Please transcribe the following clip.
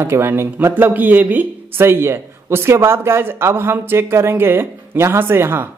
के वाइंडिंग, मतलब कि ये भी सही है। उसके बाद गाइज अब हम चेक करेंगे यहाँ से यहाँ।